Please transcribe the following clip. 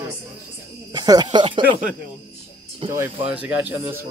Don't worry, Punish. I got you on this one.